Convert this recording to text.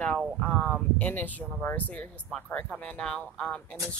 In this universe, here's my card coming now. In this